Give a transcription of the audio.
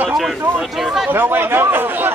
No way, no.